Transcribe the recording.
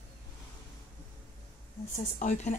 It says open